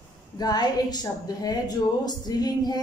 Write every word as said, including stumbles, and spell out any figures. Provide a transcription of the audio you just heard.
गाय एक शब्द है जो स्त्रीलिंग है।